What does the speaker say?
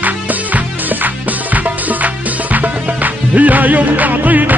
يا يوم اعطينا.